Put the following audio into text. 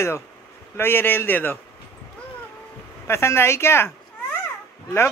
दो, लो ये रेल दे दो। पसंद आई क्या? लो।